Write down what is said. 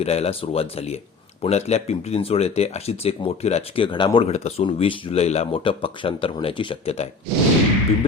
फिरायला सुरुवात झाली आहे. पुण्यातल्या पिंपरी चिंचवड येथे अशीच एक मोठी राजकीय घडामोड घडत असून 20 जुलैला मोठं पक्षांतर होण्याची शक्यता आहे. पिंपरी.